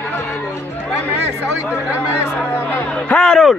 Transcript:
Tráeme esa, oíste, tráeme esa nada más. Harold.